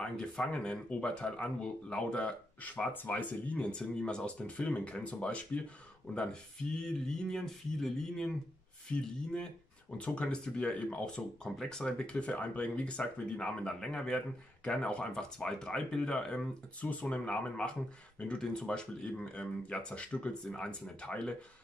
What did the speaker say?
Ein Gefangenen-Oberteil an, wo lauter schwarz-weiße Linien sind, wie man es aus den Filmen kennt zum Beispiel. Und dann viele Linien, viele Linien, Feline. Und so könntest du dir eben auch so komplexere Begriffe einbringen. Wie gesagt, wenn die Namen dann länger werden, gerne auch einfach 2, 3 Bilder zu so einem Namen machen. Wenn du den zum Beispiel eben ja, zerstückelst in einzelne Teile.